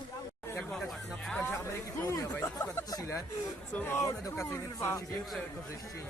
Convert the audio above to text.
Jak widać na przykładzie Ameryki Południowej, na przykład Chile, bon edukacyjny przynosi większe korzyści.